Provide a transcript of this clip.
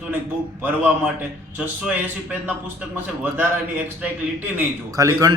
ને બુક ભરવા માટે 680 પેજના પુસ્તકમાં છે વધારાની એક્સ્ટ્રા એક લીટી નહીં જુઓ. ખાલી.